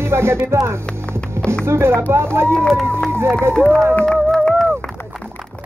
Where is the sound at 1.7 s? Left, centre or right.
Right.